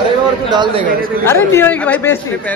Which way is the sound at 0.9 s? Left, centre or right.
Right.